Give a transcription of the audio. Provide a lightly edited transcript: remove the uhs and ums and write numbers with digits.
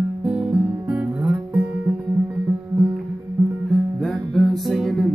Blackbird singing in